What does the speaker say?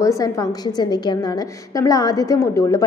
And functions എന്തൊക്കെയാണെന്നാണ് നമ്മൾ ആദ്യത്തെ മൊഡ്യൂളിൽ.